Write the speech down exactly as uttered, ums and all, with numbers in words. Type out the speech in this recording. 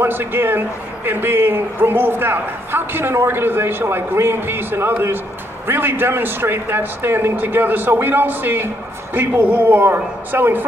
Once again and being removed out. How can an organization like Greenpeace and others really demonstrate that standing together so we don't see people who are selling fruit?